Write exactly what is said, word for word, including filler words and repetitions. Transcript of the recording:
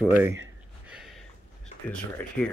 Way is right here.